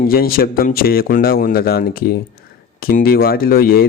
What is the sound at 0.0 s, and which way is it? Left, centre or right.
Speech, left.